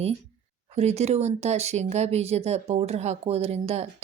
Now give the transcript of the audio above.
ಹುರಿದಿರುವಂಥ ಶೇಂಗಾ ಬೀಜದ ಪೌಡ್ರ್ ಹಾಕುವುದರಿಂದ.